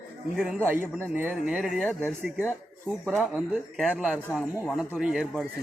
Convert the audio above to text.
இங்கிருந்து ஐயப்பனை நேரடியாக தரிசிக்க சூப்பராக வந்து கேரளா அரசாங்கமும் வனத்துறையும் ஏற்பாடு செஞ்சு.